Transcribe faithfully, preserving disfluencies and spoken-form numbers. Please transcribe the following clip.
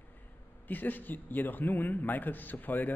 Dies ist jedoch nun, Michels zufolge,